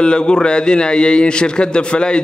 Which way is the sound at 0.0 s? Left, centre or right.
Left.